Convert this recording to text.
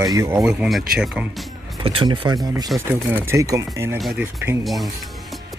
You always want to check them. For $25, I'm still gonna take them. And I got these pink ones.